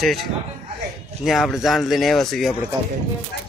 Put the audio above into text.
ત્યાં આપણે જાન લઈને આવ્યા છીએ આપણે કાકા.